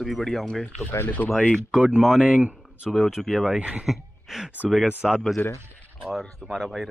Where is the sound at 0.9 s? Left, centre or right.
Left.